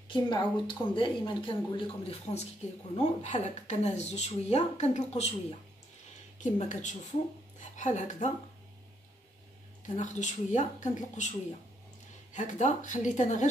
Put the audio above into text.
كما عودتكم دائما كنقول لكم les fronces كي كيكونوا بحال هكا، كنهزو شوية كنطلقوا شوية كما كتشوفوا بحال هكذا، كناخذوا شوية كنطلقوا شوية هكذا. خليت أنا غير.